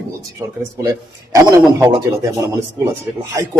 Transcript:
বলছি, সরকারি স্কুলে এমন এমন হাওড়া জেলাতে এমন এমন স্কুল আছে যেগুলো হাই।